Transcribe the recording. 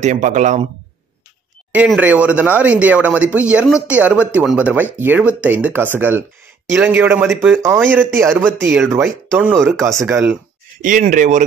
பார்க்கலாம். இன்றைய ஒரு தினார் இந்தியாவோட மதிப்பு 269 ரூபாய் 75 காசுகள். இலங்கையோட மதிப்பு 1067 ரூபாய் 90 காசுகள். இன்றைய ஒரு